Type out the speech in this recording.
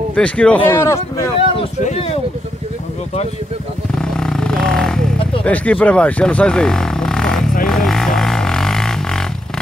Tens que ir ao fundo. Tens que ir para baixo, já não sais daí.